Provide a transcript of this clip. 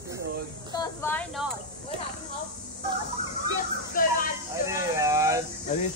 Because why not? What happened? How? अरे यार, अरे।